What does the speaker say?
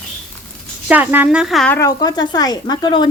จากนั้นนะคะเราก็จะใส่มักกะโร